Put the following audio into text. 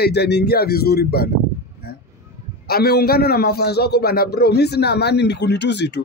Haijaniingia vizuri bana. Eh? Ameungana na mafans wako bana bro, mimi sina amani, ni kunitusi tu.